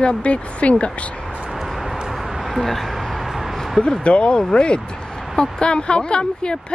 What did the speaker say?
Your big fingers. Yeah. Look at it, they're all red. How come? How come here?